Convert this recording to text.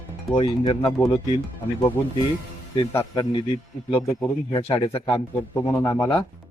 व इंजिनियरना बोलवतील आणि बघून ते तात्काळ निधी उपलब्ध करून ह्या शाळेचं काम करतो म्हणून आम्हाला.